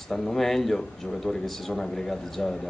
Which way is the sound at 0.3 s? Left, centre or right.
Centre.